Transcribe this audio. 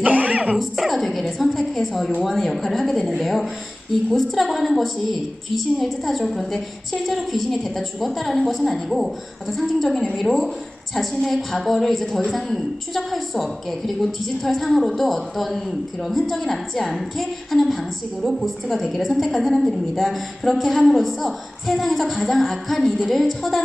사람들이 ghost가 되기를 선택해서 요원의 역할을 하게 되는데요. 이 ghost라고 하는 것이 귀신을 뜻하죠. 그런데 실제로 귀신이 됐다 죽었다라는 것은 아니고 어떤 상징적인 의미로 자신의 과거를 이제 더 이상 추적할 수 없게, 그리고 디지털 상으로도 어떤 그런 흔적이 남지 않게 하는 방식으로 ghost가 되기를 선택한 사람들입니다. 그렇게 함으로써 세상에서 가장 악한 이들을 처단.